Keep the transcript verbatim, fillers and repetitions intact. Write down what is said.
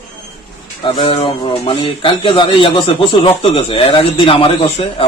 তাদের মানে কালকে যারা ইয়া করছে, প্রচুর রক্ত গেছে। এর আগের দিন আমারে করছে।